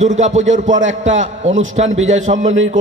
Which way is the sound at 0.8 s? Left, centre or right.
Right.